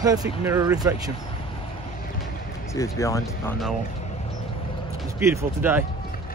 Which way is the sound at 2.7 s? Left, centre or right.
Centre.